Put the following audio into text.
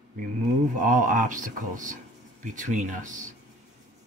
Remove all obstacles between us.